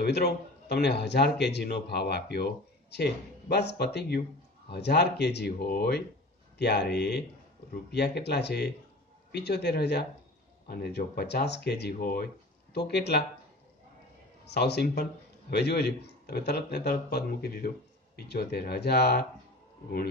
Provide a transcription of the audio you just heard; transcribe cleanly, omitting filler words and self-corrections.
મિત્રો, તમને 1000 કેજીનો ભાવ આપ્યો છે, બસ પતી ગયું. 1000 કેજી હોય ત્યારે રૂપિયા કેટલા છે? 75,000. અને જો 50 કેજી હોય તો કેટલા? સાવ સિમ્પલ. હવે જુઓ છે, તમે તરત ને તરત પદ મૂકી દીધું, 75,000 ગુણ્યા.